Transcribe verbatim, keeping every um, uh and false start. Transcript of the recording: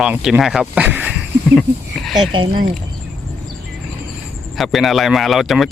ลองกินให้ครับ ไกลๆหน่อย ถ้าเป็นอะไรมาเราจะไม่